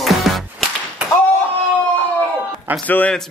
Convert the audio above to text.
Oh! I'm still in, it's